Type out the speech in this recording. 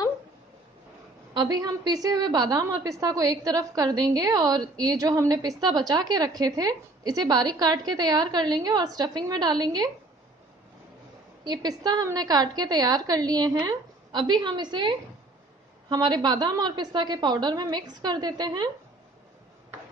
अभी हम पीसे हुए बादाम और पिस्ता को एक तरफ कर देंगे और ये जो हमने पिस्ता बचा के रखे थे इसे बारीक काट के तैयार कर लेंगे और स्टफिंग में डालेंगे। ये पिस्ता हमने काट के तैयार कर लिए हैं। अभी हम इसे हमारे बादाम और पिस्ता के पाउडर में मिक्स कर देते हैं।